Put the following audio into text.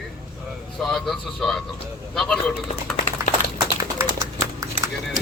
స్వాగతం, సుస్వాగతం. చప్పట్లు కొట్టుదాం. ఇక నేను.